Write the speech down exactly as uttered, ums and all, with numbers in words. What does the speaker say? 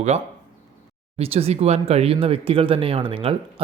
വിശ്വസിക്കുവാൻ കഴിയുന്ന വ്യക്തികൾ തന്നെയാണ് നിങ്ങൾ.